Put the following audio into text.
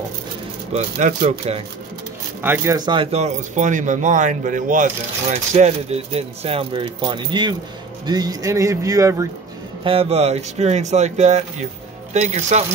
But that's okay. I guess I thought it was funny in my mind, but it wasn't. When I said it, it didn't sound very funny. Do any of you ever have an experience like that? You think of something